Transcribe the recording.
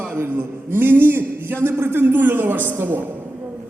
Правильно. Мені, я не претендую на ваш ставок.